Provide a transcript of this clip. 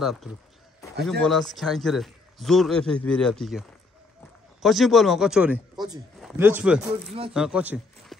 Qarab turib. Lekin bolasi konkret zo'r effekt beryapti ekan. Qoching polvon, qochavering. Qoching. Nechi pul? Ha, qoching.